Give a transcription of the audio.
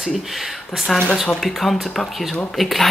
Daar staan best wel pikante pakjes op. Ik